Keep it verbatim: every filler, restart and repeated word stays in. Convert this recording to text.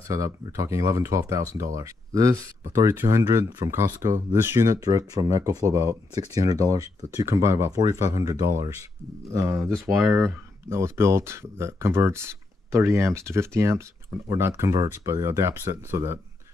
Setup, you're talking eleven, twelve thousand dollars. This, about thirty-two hundred from Costco. This unit direct from EcoFlow, about sixteen hundred dollars. The two combined about forty-five hundred dollars. Uh, this wire that was built that converts thirty amps to fifty amps, or not converts, but it adapts it so that